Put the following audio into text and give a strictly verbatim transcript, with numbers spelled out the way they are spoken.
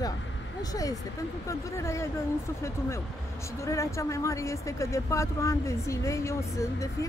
Da, așa este, pentru că durerea e în sufletul meu. Și durerea cea mai mare este că de patru ani de zile eu sunt de fiecare